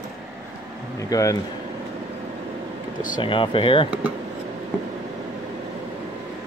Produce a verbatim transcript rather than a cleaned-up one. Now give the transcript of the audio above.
Let me go ahead and get this thing off of here.